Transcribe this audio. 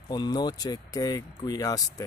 O noche que guiaste.